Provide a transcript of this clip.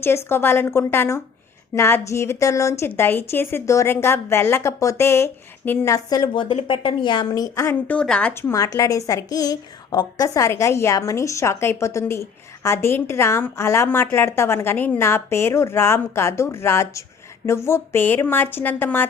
చేసుకోవాలనుకుంటాను. నా జీవితంలోంచి దయచేసి దూరంగా వెళ్ళకపోతే నిన్ను అస్సలు వదిలిపెట్టను యామిని అంటూ రాజ్ మాట్లాడేసరికి ఒక్కసారిగా యామిని షాక్ అయిపోతుంది. అదేంటి రామ్ అలా మాట్లాడతావనగానే, నా పేరు రామ్ కాదు రాజ్, నువ్వు పేరు మార్చినంత.